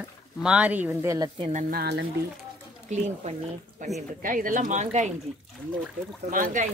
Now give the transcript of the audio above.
மாறி வந்து எல்லாத்தையும் நல்லா அலம்பி க்ளீன் பண்ணிட்டு இருக்கா. இதெல்லாம் மாங்காய் இஞ்சி, மாங்காய்.